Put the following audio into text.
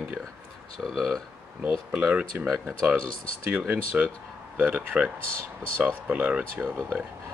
Gear. So the north polarity magnetizes the steel insert that attracts the south polarity over there.